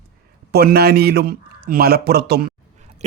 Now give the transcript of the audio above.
പൊന്നാനിയിലും മലപ്പുറത്തും.